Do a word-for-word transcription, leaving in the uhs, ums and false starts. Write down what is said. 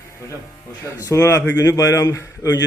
Hocam hoş geldin. Son Arife günü bayram öncesi.